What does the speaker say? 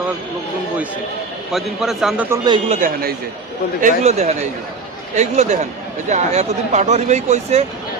লোকজন বইছে, কয়দিন পরে চান্দা তুলবে। এইগুলো দেখেন, এই যে এইগুলো দেখেন, এই যে এইগুলো দেখেন, এই যে এতদিন পাটোয়ারি ভাই কইছে।